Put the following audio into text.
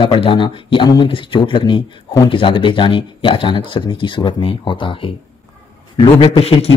पड़ जाना ये अमूमन किसी चोट लगने, खून की ज़्यादा बह जाने या अचानक सदमे की सूरत में होता है। Low blood pressure की।